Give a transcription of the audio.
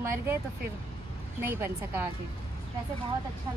मर गए तो फिर नहीं बन सका आगे। वैसे बहुत अच्छा।